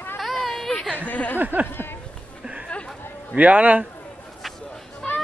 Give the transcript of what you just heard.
Hi. Viana.